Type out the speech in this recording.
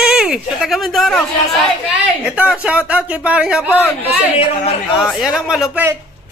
Sa taga Mindoro. Ito, shout out kay paring Hapon. Ah, yan ang malupit.